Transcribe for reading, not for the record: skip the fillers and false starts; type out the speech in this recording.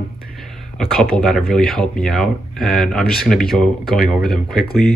A couple that have really helped me out, and I'm just going to be going over them quickly.